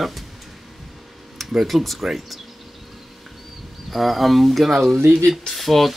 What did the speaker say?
But it looks great. I'm gonna leave it for